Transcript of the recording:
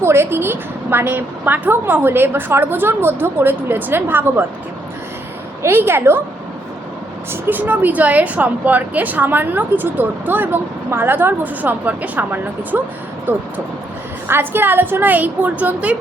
করে তিনি মানে পাঠক মহলে বা সর্বজন বোধ্য করে তুলেছিলেন ভাগবতকে। এই গেল শ্রীকৃষ্ণ বিজয়ের সম্পর্কে সামান্য কিছু তথ্য এবং মালাধর বসু সম্পর্কে সামান্য কিছু তথ্য। আজকের আলোচনা এই পর্যন্তই।